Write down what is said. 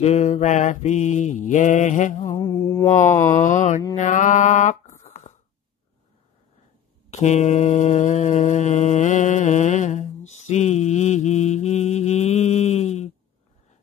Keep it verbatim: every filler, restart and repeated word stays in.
Raphael Warnock can see.